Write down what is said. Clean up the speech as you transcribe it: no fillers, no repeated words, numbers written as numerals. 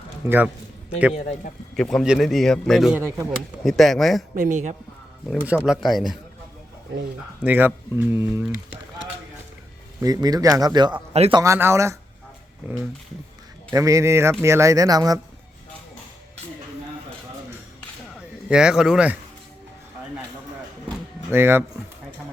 ครับ ไม่มีอะไรครับ เก็บความเย็นได้ดีครับไหนดู ไม่มีอะไรครับผม มีแตกไหม ไม่มีครับ มันไม่ชอบรักไก่เนี่ย ไม่มี นี่ครับมีทุกอย่างครับเดี๋ยว อันนี้สองอันเอานะยังมีนี่ครับ มีอะไรแนะนำครับยังไงขอดูหน่อยนี่ครับ